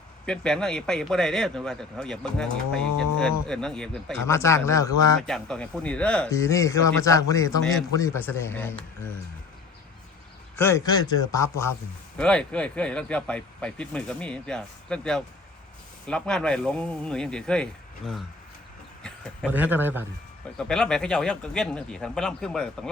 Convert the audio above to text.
เปลี่ยนแปลงนางเอกพระเอกบ่ได้เด้แต่ว่าแต่เขาอยากเบิ่งนางเอกพระเอกจะเอิ้นนางเอกเอิ้นพระเอก ถ้ามาจ้างแล้วคือว่า มาจ้างต้องให้ผู้นี้เด้อ ปีนี้คือว่ามาจ้างผู้นี้ต้องมี แม่น ผู้นี้ไปแสดงให้ เออ เคยเจอปรับบ่ครับนี่ เคย เคย เคย ลางเทื่อไปผิดมื้อก็มี ลางเทื่อรับงานไว้หลงมื้อจังซี่เคย บ่ได้เฮ็ดจั่งใดบัดนี้ ก็ไปรำให้เขาเจ้ายามกลางเว็นจังซี่ คันไปรำคืนบ่ได้ต้อง